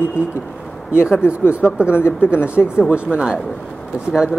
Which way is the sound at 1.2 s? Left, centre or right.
Left.